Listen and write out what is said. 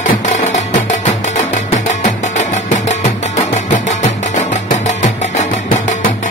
(no speech)